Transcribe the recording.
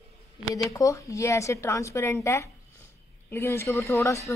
ये देखो, ये ऐसे ट्रांसपेरेंट है, लेकिन इसके ऊपर थोड़ा